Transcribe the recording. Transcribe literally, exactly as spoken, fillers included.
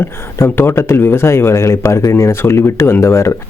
நம் தோட்டத்தில் விவசாய வேலைகளை பார்க்கிறேன் என சொல்லிவிட்டு வந்தவர்.